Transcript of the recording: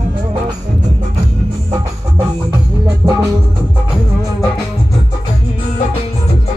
నేనెల్లప్పుడూ యెహోవాను.